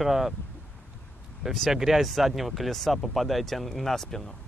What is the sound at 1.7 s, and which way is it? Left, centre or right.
Speech, centre.